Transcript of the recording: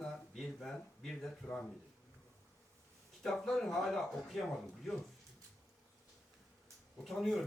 Bir ben, bir de Turan bilir. Kitapları hala okuyamadım, biliyor musun? Utanıyorum.